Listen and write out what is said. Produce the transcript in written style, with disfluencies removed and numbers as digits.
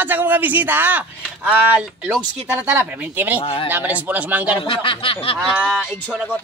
Sa akong mga bisita, ha. Logski tala-tala, pero minti man ni. Naman is pulos mangga na po. Igso na ko.